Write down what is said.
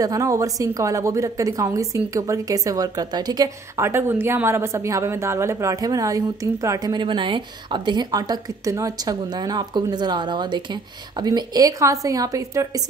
था ना over sink वाला, वो भी रख के दिखाऊंगी सिंक के ऊपर कि कैसे वर्क करता है, ठीक है। आटा गूंद गया हमारा, बस अब यहाँ पे मैं दाल वाले पराठे बना रही हूँ। 3 पराठे मैंने बनाए। अब देखें आटा कितना अच्छा गूंदा है ना, आपको भी नजर आ रहा होगा। देखें अभी मैं एक हाथ से यहाँ पे इस